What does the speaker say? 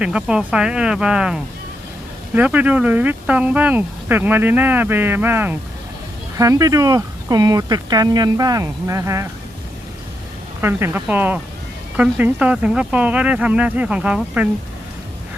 สิงคโปร์ไฟเออร์บ้าง เลี้ยวไปดูหลุยส์วิกตองบ้าง ตึกมารีนาเบย์บ้าง หันไปดูกลุ่มหมู่ตึกการเงินบ้างนะฮะ คนสิงคโปร์ คนสิงโตสิงคโปร์ก็ได้ทำหน้าที่ของเขาเป็น